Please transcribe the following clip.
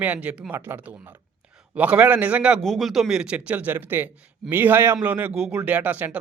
అని చెప్పి మాట్లాడుతూ ఉన్నారు. ఒకవేళ నిజంగా గూగుల్తో మీరు చర్చలు జరిపితే మీ హయాంలోనే Google data centre.